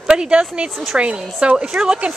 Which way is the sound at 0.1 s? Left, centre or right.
Right.